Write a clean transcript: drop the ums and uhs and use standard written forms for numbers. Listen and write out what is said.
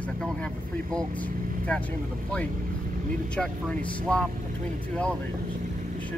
That don't have the three bolts attaching to the plate, you need to check for any slop between the two elevators. You should